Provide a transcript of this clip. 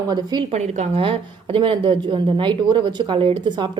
அவங்க அதை ஃபீல் பண்ணியிருக்காங்க. அதே மாதிரி அந்த நைட் ஊற வச்சு காலைல எடுத்து சாப்பிட்டு.